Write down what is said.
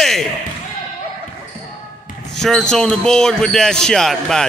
Shirts on the board with that shot by